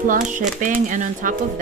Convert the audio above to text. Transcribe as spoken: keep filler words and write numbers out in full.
Plus shipping, and on top of